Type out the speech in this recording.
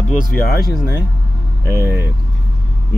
Duas viagens, né?